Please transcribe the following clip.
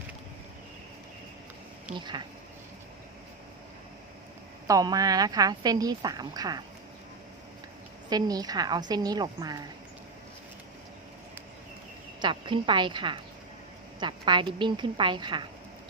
นี่ค่ะ ต่อมานะคะ เส้นที่3ค่ะ เส้นนี้ค่ะ เอาเส้นนี้หลบมา จับขึ้นไปค่ะ จับปลายริบบิ้นขึ้นไปค่ะ